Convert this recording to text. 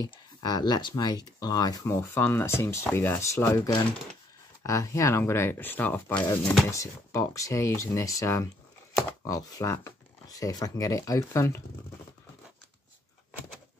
Let's make life more fun. That seems to be their slogan. Yeah, and I'm going to start off by opening this box here using this, well, flap. See if I can get it open.